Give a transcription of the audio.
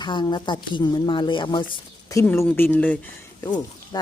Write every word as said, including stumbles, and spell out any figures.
ทางแล้วตัดกิ่งมันมาเลยเอามาทิ่มลงดินเลยโอ้